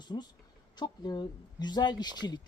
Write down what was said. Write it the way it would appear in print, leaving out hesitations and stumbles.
Çok güzel işçilik.